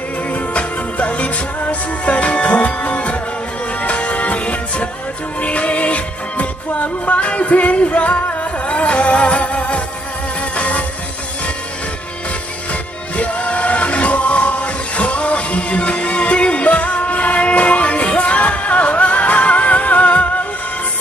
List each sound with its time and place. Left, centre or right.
0.3 s music: left
13.1 s music: left